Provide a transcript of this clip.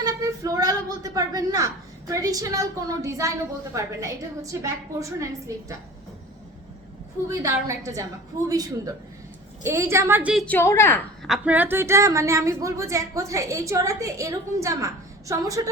আপনি ফ্লোরালও বলতে পারবেন না, ট্রেডিশনাল কোনো ডিজাইনও বলতে পারবেন না। এটা হচ্ছে back portion and স্লিভটা। খুবই দারুণ একটা জামা, খুবই সুন্দর। এই জামার যেই চওড়া, আপনারা তো এটা মানে আমি বলবো যে এক কথায় এই চওড়াতে এরকম জামা সমস্যাটা।